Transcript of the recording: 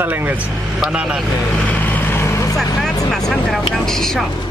Language, banana. Bosakha Dimasa ni grao jang sisong.